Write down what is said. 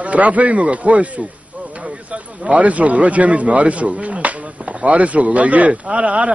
ტრაფეი მოგაქვს ხო ეს სულ? არ ესროლო რა ჩემი ძმა, არ ესროლო. არ ესროლო, გაიგე? არა, არა.